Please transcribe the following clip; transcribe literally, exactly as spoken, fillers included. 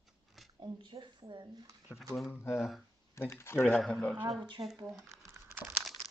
And Drifloon. Drifloon, yeah. I think you already have him, don't you? I have a triple.